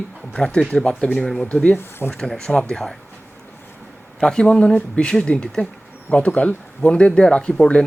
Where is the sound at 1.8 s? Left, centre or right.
Left.